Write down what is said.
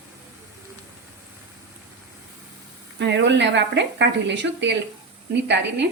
અને રોલને હવે આપણે કાઢી લઈશું તેલ નિતારીને.